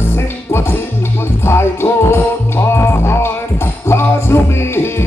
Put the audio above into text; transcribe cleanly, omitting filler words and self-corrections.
Sympathy, I don't mind, 'cause you mean.